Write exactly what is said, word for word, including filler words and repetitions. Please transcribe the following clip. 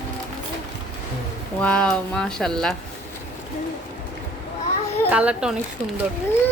Wow, মাশাআল্লাহ, কালারটা অনেক সুন্দর।